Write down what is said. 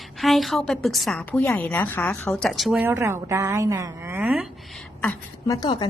ให้เข้าไปปรึกษาผู้ใหญ่นะคะ เขาจะช่วยเราได้นะ อ่ะมาต่อกัน